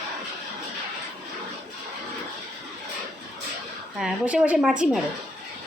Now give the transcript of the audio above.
হ্যাঁ, বসে বসে মাছি মারো।